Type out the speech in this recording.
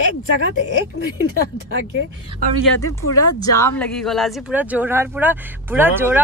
এক জাগাত এক মিনিট নাথাকে। আৰু ইয়াতে পুৰা জাম লাগি গ'ল আজি, পুৰা যোৰহাট, পুৰা যোৰহাট।